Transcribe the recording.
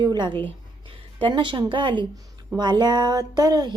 येऊ लागले. त्यांना शंका आली, वाल्या तर.